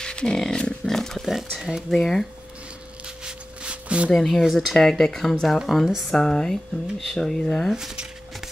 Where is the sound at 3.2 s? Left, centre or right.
Right.